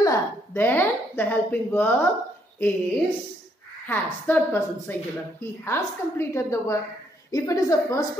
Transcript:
Then the helping verb is has, third person singular. He has completed the work. If it is a first